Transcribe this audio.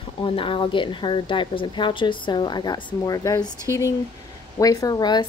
On the aisle getting her diapers and pouches, so I got some more of those teething wafer rusk.